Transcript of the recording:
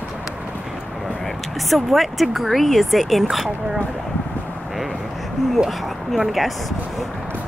I'm alright. So what degree is it in Colorado? You want to guess?